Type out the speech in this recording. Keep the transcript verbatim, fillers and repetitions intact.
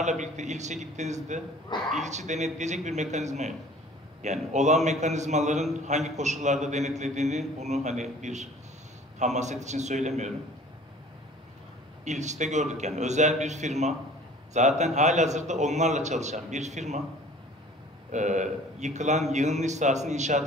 Birlikte İliç'e gittiğinizde İliç'i denetleyecek bir mekanizma yok. Yani olan mekanizmaların hangi koşullarda denetlediğini, bunu hani bir hamaset için söylemiyorum. İliç'te gördük yani özel bir firma, zaten halihazırda onlarla çalışan bir firma, e, yıkılan yığınlı iş sahasının inşaat